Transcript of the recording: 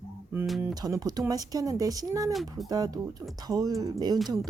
저는 보통만 시켰는데 신라면보다도 좀 덜 매운 정도?